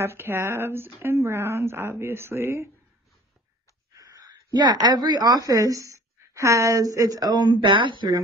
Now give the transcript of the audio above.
Have Cavs and Browns, obviously. Yeah, every office has its own bathroom.